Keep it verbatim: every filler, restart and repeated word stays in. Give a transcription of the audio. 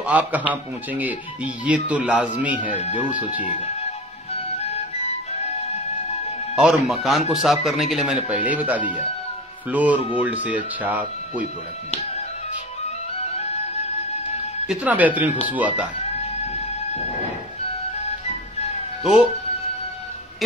आप कहां पहुंचेंगे, ये तो लाजमी है, जरूर सोचिएगा। और मकान को साफ करने के लिए मैंने पहले ही बता दिया, फ्लोर गोल्ड से अच्छा कोई प्रोडक्ट नहीं। इतना बेहतरीन खुशबू आता है। तो।